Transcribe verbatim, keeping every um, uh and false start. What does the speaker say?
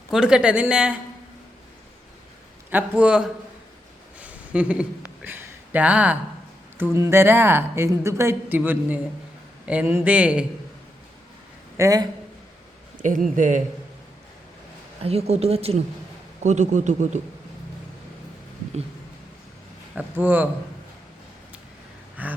കൊടുക്കട്ടെ നിന്നെ അപ്പുവോ? ഡാ തുന്തരാ, എന്ത് പറ്റി പൊന്ന്? എന്തേ? ഏ എന്തേ? അയ്യോ, കൊതു വച്ചണു, കൊതു കൊതു കൊതു. അപ്പുവോ?